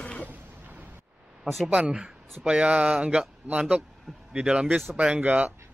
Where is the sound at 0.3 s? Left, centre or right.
Right.